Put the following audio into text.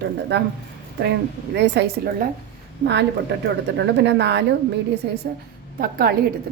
ഇതാ ഇത്രയും ഇതേ സൈസിലുള്ള 4 പൊട്ടറ്റോ എടുത്തിട്ടുണ്ട്. പിന്നെ 4 മീഡിയം സൈസ് തക്കാളി എടുത്തിട്ടുണ്ട്.